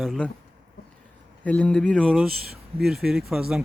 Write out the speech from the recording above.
Elinde bir horoz, bir ferik fazlam.